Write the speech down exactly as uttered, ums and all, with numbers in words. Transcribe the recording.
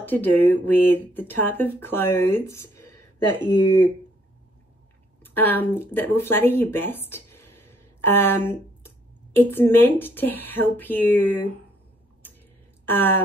To do with the type of clothes that you um, that will flatter you best. Um, it's meant to help you um,